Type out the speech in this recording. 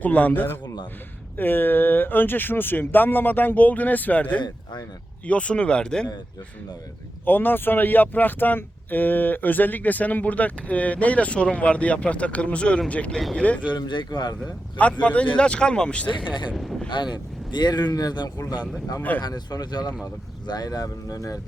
Kullandık. Ürünleri kullandık. Önce şunu söyleyeyim. Damlamadan Golden S verdin. Evet, aynen. Yosunu verdin. Evet, yosun da verdik. Ondan sonra yapraktan özellikle senin burada neyle sorun vardı yaprakta kırmızı örümcekle ilgili? Kırmızı örümcek vardı. Kırmızı Atmadığın ilaç kalmamıştı. Aynen. Diğer ürünlerden kullandık ama hani sonuç alamadık. Zahir abinin önerdiği.